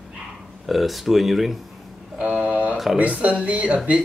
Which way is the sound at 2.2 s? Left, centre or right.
Right.